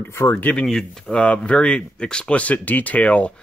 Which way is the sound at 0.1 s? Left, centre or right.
Left.